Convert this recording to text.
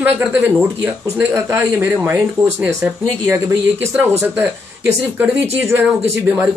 करते हुए नोट किया। उसने कहा ये मेरे माइंड को इसने एक्सेप्ट नहीं किया कि भाई ये किस तरह हो सकता है कि सिर्फ कड़वी चीज़ जो है ना वो किसी बीमारी।